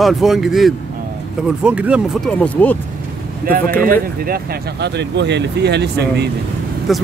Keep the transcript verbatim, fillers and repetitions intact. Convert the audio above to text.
آه الفوهن جديد. آه. طب الفوهن جديد المفروض تبقى مظبوط. لا، ما هي لازم تدخن عشان خاطر البوهيه اللي فيها لسه آه. جديدة. تسمع.